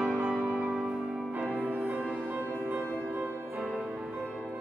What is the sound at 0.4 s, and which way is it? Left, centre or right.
Music, right.